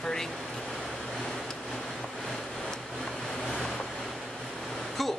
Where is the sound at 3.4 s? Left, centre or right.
Centre.